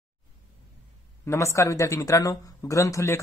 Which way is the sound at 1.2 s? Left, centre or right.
Left.